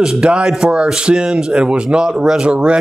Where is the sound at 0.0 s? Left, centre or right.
Centre.